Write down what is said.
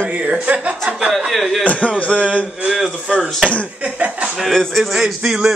Right here. Yeah. You know what I'm saying? It is the first. It's HD.